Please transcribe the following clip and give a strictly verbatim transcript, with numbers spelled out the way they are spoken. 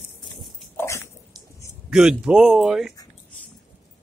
Good boy.